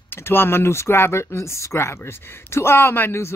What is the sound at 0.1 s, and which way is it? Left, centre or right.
Speech, left.